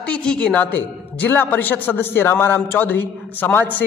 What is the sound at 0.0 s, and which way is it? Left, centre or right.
A woman's voice, centre.